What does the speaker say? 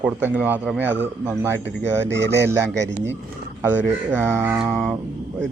കൊടുത്തെങ്കിൽ മാത്രമേ അത് നന്നായിട്ടിരിക്കൂ. അതിന്റെ ഇലയെല്ലാം കരിഞ്ഞ് അതൊരു.